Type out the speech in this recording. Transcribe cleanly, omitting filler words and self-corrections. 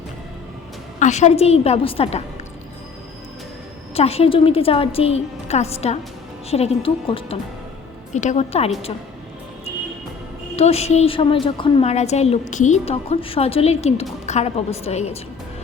আসার যেই ব্যবস্থাটা, চাষের জমিতে যাওয়ার যেই কাজটা, সেটা কিন্তু করতো না, এটা করতো আরেকজন। তো সেই সময় যখন মারা যায় লক্ষ্মী, তখন সজলের কিন্তু খুব খারাপ অবস্থা হয়ে গেছিলো।